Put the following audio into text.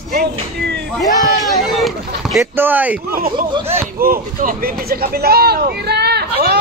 Ito ay. Bibi sa kabila.